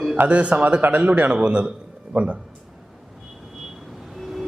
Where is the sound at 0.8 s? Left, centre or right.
Right.